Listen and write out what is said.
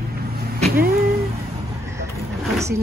Kursi.